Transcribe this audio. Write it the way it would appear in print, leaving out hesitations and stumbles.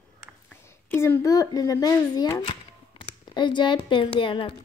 Bizim böğürtlene benzeyen, acayip benzeyen.